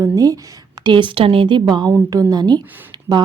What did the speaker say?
Taste అనేది బాగుంటుందని.